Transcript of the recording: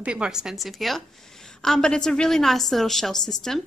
A bit more expensive here. But it's a really nice little shelf system.